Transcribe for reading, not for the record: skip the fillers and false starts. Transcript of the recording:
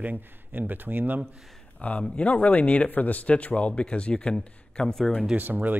In between them. You don't really need it for the stitch weld because you can come through and do some really